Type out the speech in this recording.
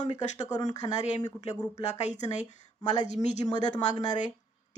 मी कष्ट करून खाणारी आहे, मी कुठल्या ग्रुपला काहीच नाही. मी जी मदत मागणार आहे.